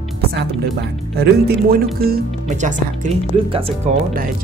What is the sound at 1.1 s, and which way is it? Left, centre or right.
Speech, right.